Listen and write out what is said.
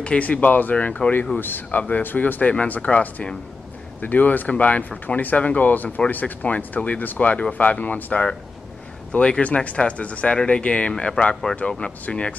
Casey Balzer and Cody Hoose of the Oswego State men's lacrosse team. The duo has combined for 27 goals and 46 points to lead the squad to a 5-1 start. The Lakers' next test is a Saturday game at Brockport to open up the SUNYACs